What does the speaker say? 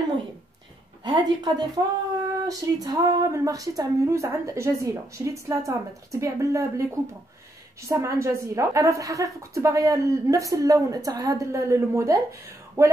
المهم هذه قضيفه شريتها من ال marché تاع ميلوز عند جزيله، شريت 3 متر، تبيع ب les coupons، شريتها من عند جزيله. أنا في الحقيقة كنت باغية نفس اللون تاع هذا الموديل.